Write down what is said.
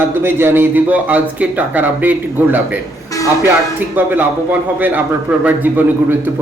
মাধ্যমে জানিয়ে দিব আজকে টাকার update, gold update. আপনি আর্থিকভাবে লাভবান হবেন, আপনার পরিবার জীবনে গুরুত্বপূর্ণ।